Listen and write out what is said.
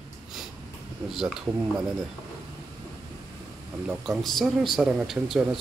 300 man a ni. An lo kang sar sar ang a then chuan a.